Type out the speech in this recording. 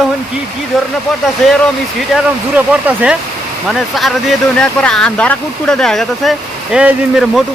দেখুন কি কি ধরনের পড়তাছে, এরম স্পিড এরম জোরে পড়তাছে, মানে চার দিয়ে দেখুন একবার আন্ধারা কুটকুটে দেখা যাচ্ছে। এই যে মেরে মোটু।